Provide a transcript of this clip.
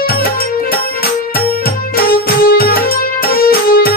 (no speech)